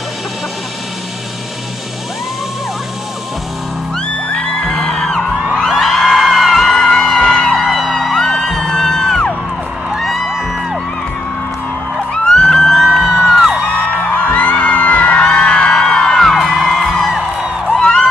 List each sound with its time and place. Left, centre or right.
4.3 s music: centre
6.1 s music: centre
12.1 s music: centre
13.8 s music: left
15.2 s music: centre
17.6 s crowd: centre